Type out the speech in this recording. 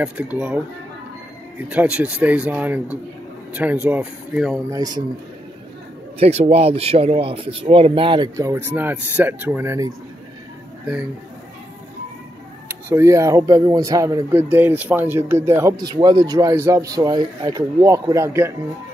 Afterglo. You touch it, stays on and turns off, you know, nice and takes a while to shut off. It's automatic though, it's not set to anything. So yeah, I hope everyone's having a good day. This finds you a good day. I hope this weather dries up so I can walk without getting